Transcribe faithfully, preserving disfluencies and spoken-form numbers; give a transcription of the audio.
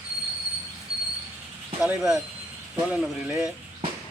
தலைவர் சோழன் அவர்களே.